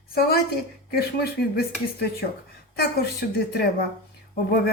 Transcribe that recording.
В салаті кишмиш він без кісточок. Також сюди треба обов'язково.